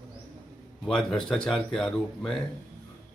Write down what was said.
वो आज भ्रष्टाचार के आरोप में।